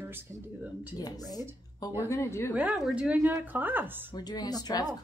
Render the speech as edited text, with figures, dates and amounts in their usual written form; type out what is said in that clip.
Can do them too, right? Well, we're gonna do. Yeah, we're doing a class. We're doing a Strathcona.